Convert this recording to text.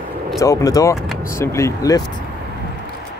To open the door, simply lift.